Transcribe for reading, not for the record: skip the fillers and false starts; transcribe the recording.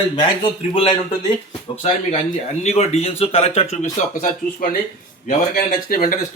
Maximum 999 ఉంటుంది. ఒకసారి మీకు అన్ని కూడా designs, colour chart చూపిస్తే ఒక్కసారి చూసుకోండి. ఎవరికైనా నచ్చితే వెంటనే.